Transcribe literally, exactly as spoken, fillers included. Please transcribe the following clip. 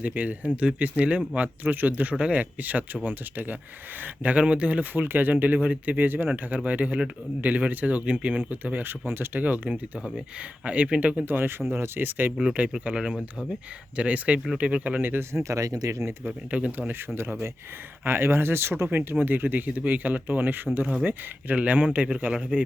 পেয়ে যাচ্ছেন। দুই পিস নিলে মাত্র চোদ্দোশো টাকা, এক পিস সাতশো পঞ্চাশ টাকা। ঢাকার মধ্যে হলে full cash on ডেলিভারিতে পেয়ে যাবেন, আর ঢাকার বাইরে হলে ডেলিভারি চার্জ অগ্রিম পেমেন্ট করতে হবে, একশো পঞ্চাশ টাকা অগ্রিম দিতে হবে। আর এই প্রিন্টটাও কিন্তু অনেক সুন্দর হচ্ছে, স্কাই ব্লু টাইপের কালারের মধ্যে হবে। যারা স্কাই ব্লু টাইপের কালার নিতে চাচ্ছেন তারাই কিন্তু এটা নিতে পারবেন, এটাও কিন্তু অনেক সুন্দর হবে। আর এবার হচ্ছে ছোটো প্রিন্টের মধ্যে একটু দেখিয়ে দেবো, এই কালারটাও অনেক সুন্দর হবে, এটা লেমন টাইপের কালার হবে। এই।